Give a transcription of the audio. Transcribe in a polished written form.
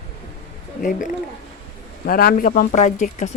Marami ka pang project kasi.